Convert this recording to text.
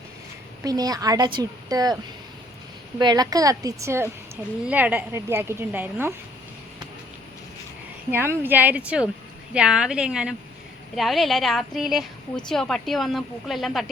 പിന്നെ അട ചുട്ട് വിളക്ക് കത്തിച്ച് എല്ലാം അവിടെ റെഡിയാക്കിയിട്ടുണ്ടായിരുന്നു. ഞാൻ വിചാരിച്ചു രാവിലെ എങ്ങാനും, രാവിലെ അല്ല രാത്രിയിൽ പൂച്ചയോ പട്ടിയോ വന്ന് പൂക്കളെല്ലാം തട്ടി.